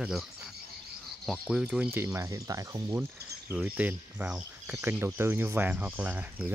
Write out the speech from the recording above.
Là được. Hoặc quý cô chú anh chị mà hiện tại không muốn gửi tiền vào các kênh đầu tư như vàng hoặc là gửi.